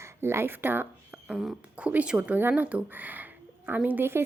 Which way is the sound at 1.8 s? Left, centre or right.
Right.